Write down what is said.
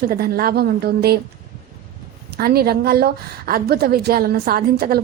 ధనలాభం ఉంటుంది. అన్ని రంగాల్లో అద్భుత విజయాలను సాధించగలుగుతారు.